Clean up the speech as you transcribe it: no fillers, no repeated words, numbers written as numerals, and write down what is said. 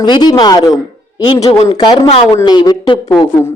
விதி மாறும். இன்று உன் கர்மா உன்னை விட்டு போகும்.